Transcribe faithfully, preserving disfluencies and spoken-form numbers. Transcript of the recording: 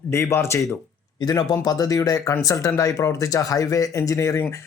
Debar ചെയ്തു. ഇതിനൊപ്പം പദ്ധതിയുടെ കൺസൾട്ടന്റായി പ്രവർത്തിച്ച ഹൈവേ എഞ്ചിനീയറിംഗ്.